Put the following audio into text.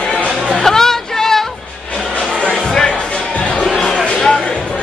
Come on, Drew! 6, 7.